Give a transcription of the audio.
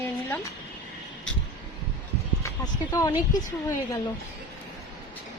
নিয়ে নিলাম। আজকে তো অনেক কিছু হয়ে গেল।